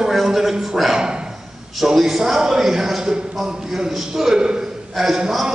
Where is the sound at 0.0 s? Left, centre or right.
Centre.